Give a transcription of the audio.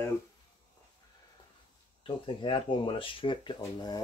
Don't think I had one when I stripped it on there.